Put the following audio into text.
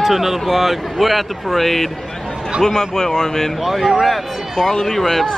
To another vlog. We're at the parade with my boy Armin. Quality reps. Quality reps.